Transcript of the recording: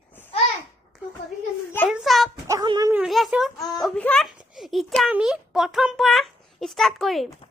এইটো চাওক, এখন আমি উলিয়াইছোঁ কপিখন। এতিয়া আমি প্ৰথম পৰা ষ্টাৰ্ট কৰিম।